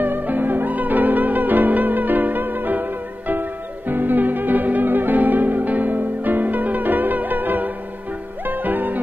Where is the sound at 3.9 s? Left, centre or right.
Right.